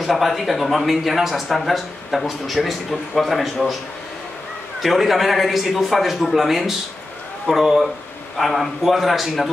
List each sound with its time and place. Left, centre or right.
0.0 s speech: centre
4.8 s speech: centre